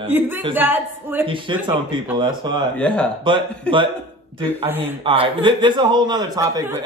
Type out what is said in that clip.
You think that's He shits on people, that's why. Yeah. But dude, I mean, all right, this is a whole nother topic, but